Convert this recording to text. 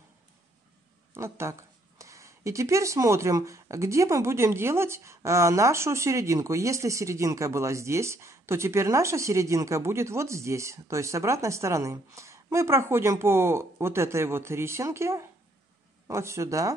Вот так. И теперь смотрим, где мы будем делать нашу серединку. Если серединка была здесь, то теперь наша серединка будет вот здесь, то есть с обратной стороны. Мы проходим по вот этой вот рисинке, вот сюда.